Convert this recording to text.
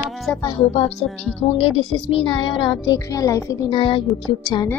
आप सब? I hope आप सब ठीक होंगे। This is me Inaya और आप देख रहे हैं life with Inaya YouTube channel.